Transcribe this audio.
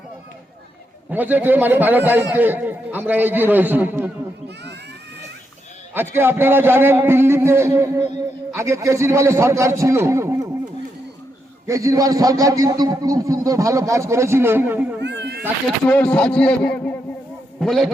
প্রজেক্টে মানে 12 তারিখে আমরা এগিয়ে রয়েছি। আজকে আপনারা জানেন, দিল্লিতে আগে কেজরিওয়ালের সরকার ছিল। কেজরিওয়াল সরকার কিন্তু খুব সুন্দর ভালো কাজ করেছিল। তাকে চোর সাজিয়ে বলে।